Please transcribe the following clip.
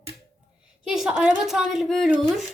Ya işte araba tamiri böyle olur.